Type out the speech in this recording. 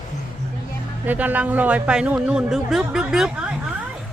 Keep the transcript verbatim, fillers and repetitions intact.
เลยกำลังลอยไปนู่นนู่นดึบดึบดึบดึบ